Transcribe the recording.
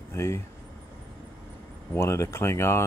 He wanted to cling on.